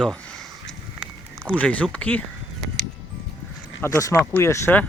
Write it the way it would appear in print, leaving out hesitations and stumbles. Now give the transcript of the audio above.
Do kurzej zupki, a do smaku jeszcze.